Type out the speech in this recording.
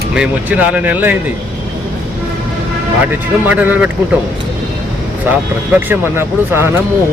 మేము వచ్చి 4 నెలలు అయింది. మాట ఇచ్చిన మాట నిలబెట్టుకుంటాము. ప్రతిపక్షం అన్నప్పుడు సహనము,